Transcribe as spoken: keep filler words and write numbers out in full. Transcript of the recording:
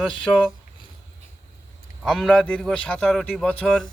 সদস্য। আমরা দীর্ঘ সতেরোটি বছর।